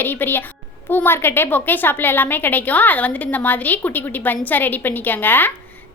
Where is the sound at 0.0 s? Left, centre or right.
Left.